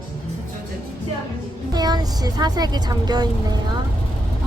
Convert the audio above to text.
혜연 씨 사색이 잠겨 있네요.